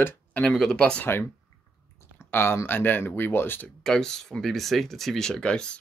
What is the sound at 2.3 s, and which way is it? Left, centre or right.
Speech, left.